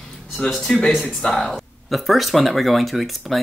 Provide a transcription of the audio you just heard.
So there's two basic styles. The first one that we're going to explain